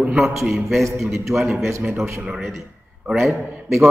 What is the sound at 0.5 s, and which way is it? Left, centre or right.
A man's voice, centre.